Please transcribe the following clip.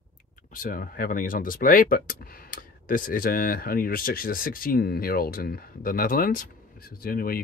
So everything is on display, but this is only restricted to 16-year-olds in the Netherlands. This is the only way you